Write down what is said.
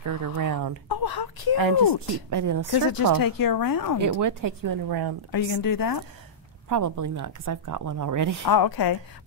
Skirt around. Oh, how cute. And just keep it in a circle. Because it just take you around. It would take you in around. Are you going to do that? Probably not, because I've got one already. Oh, okay.